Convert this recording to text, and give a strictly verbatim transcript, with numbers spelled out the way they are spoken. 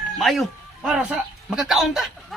Maayo para sa makakaon ta.